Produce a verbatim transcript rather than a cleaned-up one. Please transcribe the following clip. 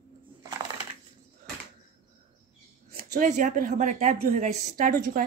So guys यहाँ पर हमारा टैब जो है गाइस स्टार्ट हो चुका है।